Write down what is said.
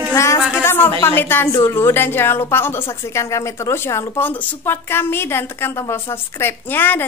Nah, kita mau pamitan dulu dan jangan lupa untuk saksikan kami terus. Jangan lupa untuk support kami dan tekan tombol subscribe-nya dan